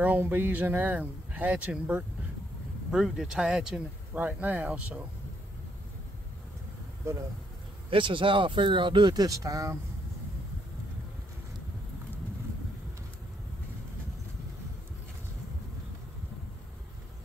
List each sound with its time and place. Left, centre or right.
0.0 s speech: right
2.9 s speech: centre
4.1 s speech: right
7.9 s speech: right